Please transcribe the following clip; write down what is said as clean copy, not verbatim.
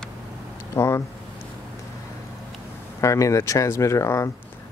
On. I mean the transmitter on.